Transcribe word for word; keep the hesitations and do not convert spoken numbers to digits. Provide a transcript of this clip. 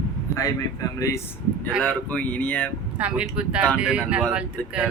Hi my families, எல்லாருக்கும் இனிய தமிழ் புத்தாண்டு நல்வாழ்த்துக்கள்.